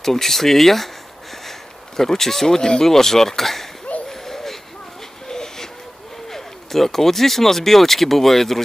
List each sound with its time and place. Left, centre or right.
0.0 s speech: centre
2.0 s speech: centre
4.1 s a sound: centre
5.3 s train: centre
6.3 s speech: centre